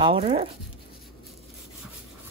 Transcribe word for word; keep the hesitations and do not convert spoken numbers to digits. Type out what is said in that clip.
Powder.